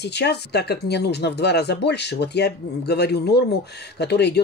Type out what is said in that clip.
Сейчас, так как мне нужно в 2 раза больше, вот я говорю норму, которая идет.